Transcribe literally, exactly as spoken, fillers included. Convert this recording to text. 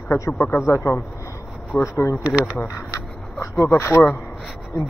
Хочу показать вам кое-что интересное. Что такое.